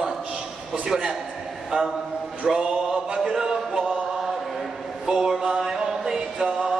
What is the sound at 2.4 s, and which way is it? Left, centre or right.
Chant, centre.